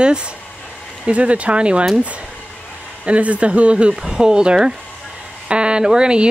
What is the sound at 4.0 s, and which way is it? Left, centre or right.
A woman's voice, centre.